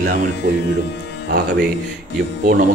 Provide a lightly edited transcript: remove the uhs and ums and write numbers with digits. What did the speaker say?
இல்லாமல் போய்விடும். ஆகவே எப்போ நமக்கு